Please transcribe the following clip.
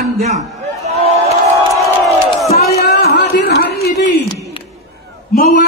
Saya hadir hari ini.